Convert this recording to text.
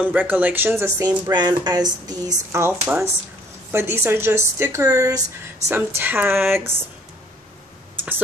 Recollections, the same brand as these Alphas, but these are just stickers, some tags.